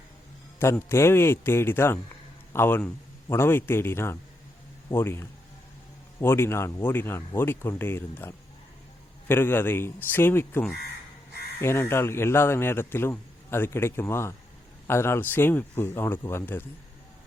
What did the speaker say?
தன் தேவையை தேடிதான் அவன் உணவை தேடினான், ஓடினான், ஓடினான், ஓடினான், ஓடிக்கொண்டே இருந்தான். பிறகு அதை சேமிக்கும், ஏனென்றால் எல்லா நேரத்திலும் அது கிடைக்குமா? அதனால் சேமிப்பு அவனுக்கு வந்தது.